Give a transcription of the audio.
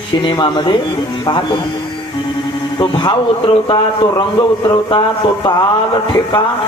सिनेमामध्ये पाहतो. तो भाव उतरवता, तो रंग उतरवता, तो ताल ठेका.